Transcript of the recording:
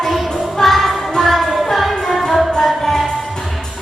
Буквар має, той не пропаде.